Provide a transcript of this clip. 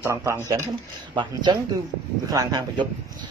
ត្រង់ត្រង់អញ្ចឹងណាបាទអញ្ចឹងគឺវាខ្លាំងខាងប្រយុទ្ធ។